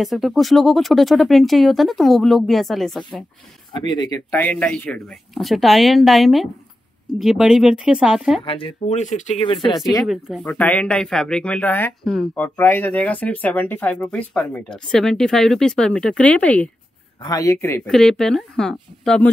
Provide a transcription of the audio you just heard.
ले सकते हो। कुछ लोगों को छोटे छोटे प्रिंट चाहिए होता है ना, तो वो लोग भी ऐसा ले सकते हैं। अब ये देखिए tie and die shade में। अच्छा, tie and die में ये बड़ी विड्थ के साथ है। हाँ जी, पूरी 60 की विड्थ रहती है और tie and die fabric मिल रहा है। और प्राइस आ जाएगा सिर्फ 75 rupees per metre. 75 rupees per metre. Crepe है ये? हाँ, ये क्रेप है। क्रेप है ना। हाँ, तो अब मुझे।